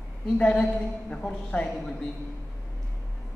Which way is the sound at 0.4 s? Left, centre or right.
Centre.